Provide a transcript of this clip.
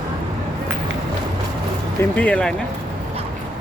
ทีมพี่อะไรนะ